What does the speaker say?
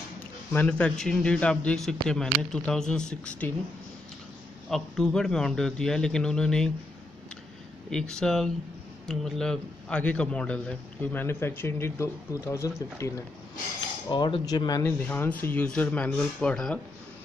Manufacturing date आप देख सकते हैं, मैंने 2016 अक्टूबर में ऑर्डर दिया है, लेकिन उन्होंने एक साल मतलब आगे का मॉडल है, क्योंकि मैन्युफैक्चरिंग डेट 2015 है। और जब मैंने ध्यान से यूज़र मैनुअल पढ़ा।